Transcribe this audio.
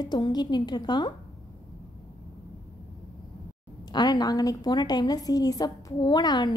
தொங்கிட்டு நின்றுருக்கான். ஆனால் நாங்கள் அன்றைக்கி போன டைமில் சீரியஸாக போன.